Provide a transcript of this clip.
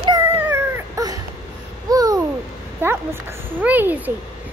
Whoa, that was crazy.